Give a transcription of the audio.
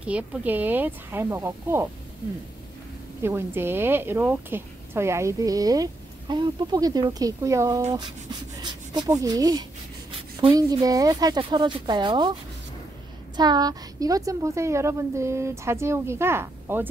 예쁘게 잘 먹었고, 그리고 이제 이렇게 저희 아이들, 아유, 뽁뽁이도 이렇게 있고요. 뽁뽁이 보인 김에 살짝 털어줄까요? 자, 이것 좀 보세요, 여러분들. 자재오기가 어제.